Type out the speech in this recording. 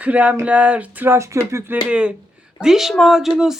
Kremler, tıraş köpükleri, diş macunu.